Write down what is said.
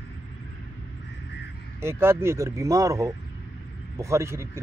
एक आदमी अगर बीमार हो, बुखारी शरीफ की।